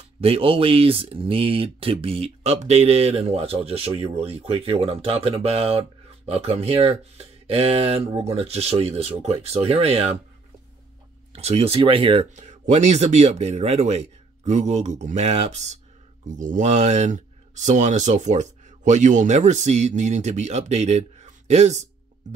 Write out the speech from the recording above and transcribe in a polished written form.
They always need to be updated. And watch, I'll just show you really quick here what I'm talking about. I'll come here and we're going to just show you this real quick. So here I am. So you'll see right here what needs to be updated right away. Google, Google Maps, Google One, so on and so forth. What you will never see needing to be updated is